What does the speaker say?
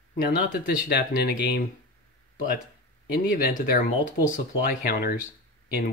Now, not that this should happen in a game, but in the event that there are multiple supply counters in